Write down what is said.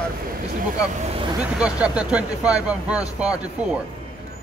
This is the book of Leviticus chapter 25 and verse 44.